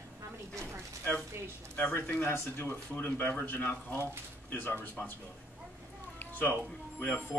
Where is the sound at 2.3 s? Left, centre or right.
Left.